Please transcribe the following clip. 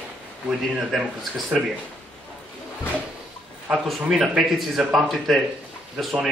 Ujedinjena demokratska Srbija. Ako smo mi na petici, zapamtite da su oni